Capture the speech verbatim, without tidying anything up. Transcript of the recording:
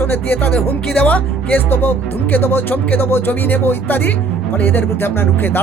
দিয়ে তাদের হুমকি দেওয়া, কেস দেবো, ধুমকে দেবো, চমকে দেবো, জমি নেবো ইত্যাদি। ফলে এদের বিরুদ্ধে আপনার রুখে দাঁড়াতে।